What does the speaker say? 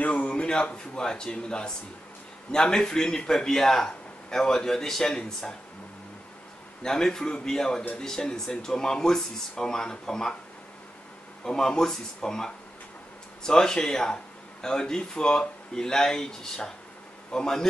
Yoo, me nua Kofi Boakye, meda ase. Nyame frɛ nipa biara a, ɛwɔ deɛ ɔde hyɛ ne nsa. Nyame frɛ obiara a, ɛwɔ deɛ ɔde hyɛ ne nsa nti ɔmaa Moses, ɔmaa no pɔma. Ɔmaa Moses pɔma. Sɛ ɔhwɛ yɛ a, odiyifoɔ Elisha, ɔma.